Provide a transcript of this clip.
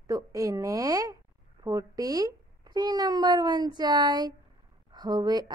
તો એને 43 નંબર વંચાય. હવે.